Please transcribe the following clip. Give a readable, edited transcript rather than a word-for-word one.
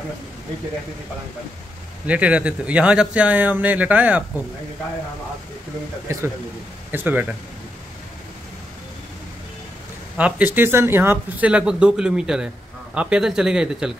लेटे रहते थे पलंग पर। लेटे रहते थे। यहाँ जब से आए हैं हमने लेटाया आपको? नहीं लेटाया, हम आप 1 किलोमीटर इस पे बैठे। आप स्टेशन यहाँ से लगभग 2 किलोमीटर है, आप पैदल चले गए थे चल।